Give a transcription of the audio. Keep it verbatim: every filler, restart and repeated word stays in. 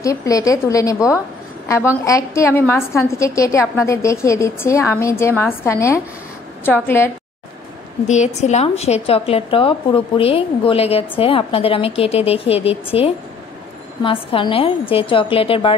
প্লেটে তুলে নিব এবং একটি আমি মাঝখান থেকে কেটে আপনাদের দেখিয়ে দিচ্ছি। আমি যে মাঝখানে চকলেট দিয়েছিলাম সেই চকলেটটাও পুরোপুরি গলে গেছে। আপনাদের আমি কেটে দেখিয়ে দিচ্ছি মাঝখানের যে চকলেটের বার।